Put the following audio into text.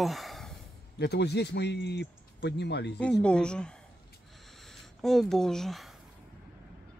Это вот здесь мы и поднимались. Здесь. О боже. О боже.